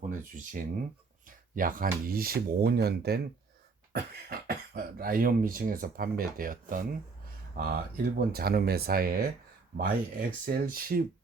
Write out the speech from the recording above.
보내주신 약 한 25년 된 라이온 미싱에서 판매되었던 일본 자눔회사의 마이 엑셀.